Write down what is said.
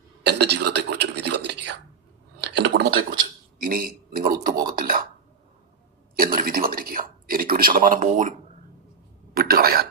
എന്റെ ജീവിതത്തെക്കുറിച്ചൊരു വിധി വന്നിരിക്കുക. എന്റെ കുടുംബത്തെക്കുറിച്ച് ഇനി നിങ്ങൾ ഒത്തുപോകത്തില്ല എന്നൊരു വിധി വന്നിരിക്കുക. എനിക്കൊരു ശതമാനം പോലും വിട്ടുകളയാൻ.